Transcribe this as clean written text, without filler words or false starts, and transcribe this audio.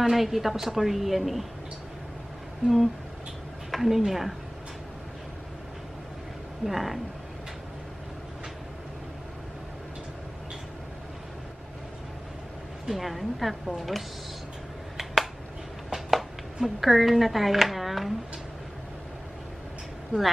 Nakikita ko sa Korean eh. Yung ano niya. Yan. Yan. Tapos, mag-curl na tayo ng